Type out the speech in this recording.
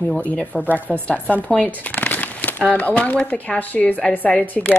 We will eat it for breakfast at some point. Along with the cashews, I decided to get